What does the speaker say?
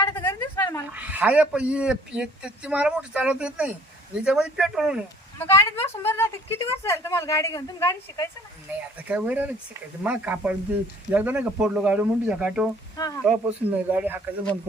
गाडी तर घरी दिसणार मला. हाय, पण ती मला मोठी चालवता येत नाही, याच्यामध्ये पेट्रोल नाही. मग गाडीत बसून बरं जाते. किती वर्ष झाले तुम्हाला गाडी घेऊन? तुम्ही गाडी शिकायचं ना. नाही, आता काय वैर आलं शिकायचं. मा कापड ते एकदा नाही का पडलो गाडी म्हणून तुझ्या काटो. हा हा तेव्हापासून नाही गाडी हाकायचं बंद.